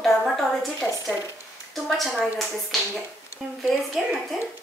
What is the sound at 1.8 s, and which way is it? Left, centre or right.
Speech, centre.